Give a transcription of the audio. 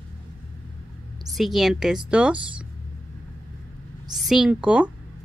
Siguientes 2, 5.